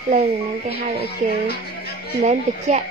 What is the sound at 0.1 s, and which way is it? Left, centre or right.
Speech, right.